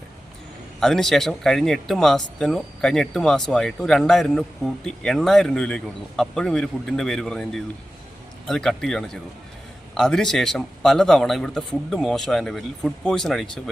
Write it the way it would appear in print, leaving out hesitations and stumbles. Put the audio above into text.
അതിനുശേഷം കഴിഞ്ഞ 8 മാസമായിട്ട് 2000 രൂപ കൂട്ടി 8000 രൂപയിലേക്ക് കൊടുത്തു. അപ്പോഴും ഇവർ ഫുഡിന്റെ പേര് പറഞ്ഞ് എന്ത് ചെയ്തു? അത് കട്ട് ചെയ്യുകയാണ് ചെയ്തത്. അതിനുശേഷം പലതവണ ഇവിടുത്തെ ഫുഡ് മോശമായതിന്റെ പേരിൽ ഫുഡ് പോയ്സൺ അടിച്ച്.